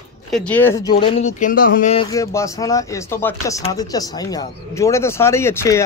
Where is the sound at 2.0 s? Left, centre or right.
Centre.